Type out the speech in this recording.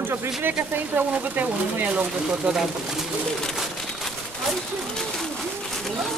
O privire că se intră unul câte unul, nu e loc de tot deodată.